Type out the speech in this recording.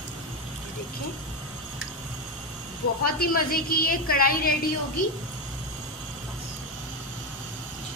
देखें, बहुत ही मज़े की ये कढ़ाई रेडी होगी।